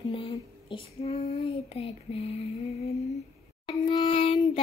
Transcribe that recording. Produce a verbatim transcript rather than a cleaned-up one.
Batman is my Batman. Batman.